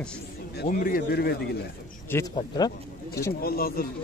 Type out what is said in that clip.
11ге бербедик эле. Жетип калыптыр, а? Жетип калды азыр.